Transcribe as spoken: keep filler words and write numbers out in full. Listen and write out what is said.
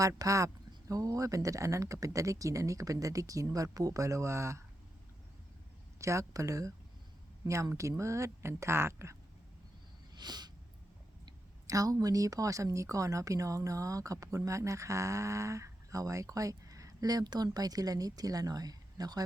าดภาพ โอ้ย เป็นแต่อันนั้นก็เป็นแต่ได้กิน อันนี้ก็เป็นแต่ได้กิน วัดปุไปแล้วว่า จักไปเลย ยำกินเมิดอันทาก เอามื้อนี้พอส่ำนี้ก่อนเนาะพี่น้องเนาะ ขอบคุณมากนะคะ เอาไว้ค่อยเริ่มต้นไปทีละนิดทีละหน่อย แล้วค่อย